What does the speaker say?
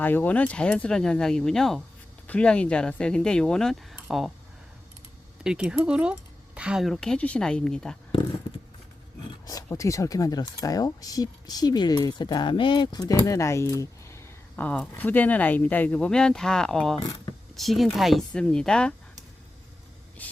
아, 요거는 자연스러운 현상이군요. 불량인 줄 알았어요. 근데 요거는 이렇게 흙으로 다 이렇게 해주신 아이입니다. 어떻게 저렇게 만들었을까요? 10, 11, 그 다음에 9되는 아이, 9되는 아이입니다. 여기 보면 다, 직인 다 있습니다.